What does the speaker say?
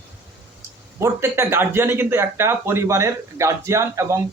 প্রত্যেকটা গার্জিয়ানই কিন্তু একটা পরিবারের গার্জিয়ান এবং।